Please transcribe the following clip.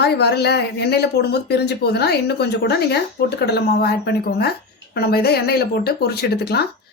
மாதிரி வரல, எண்ணெயில் போடும்போது பிரிஞ்சு போகுதுன்னா இன்னும் கொஞ்சம் கூட நீங்கள் பொட்டுக்கடலை மாவை ஆட் பண்ணிக்கோங்க. இப்போ நம்ம இதை எண்ணெயில் போட்டு பொரிச்சு எடுத்துக்கலாம்.